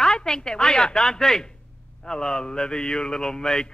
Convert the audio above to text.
I think that we Hiya, Tonti. Hello, Livy, you little May.